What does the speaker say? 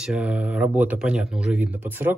Работа, понятно, уже видно под 40.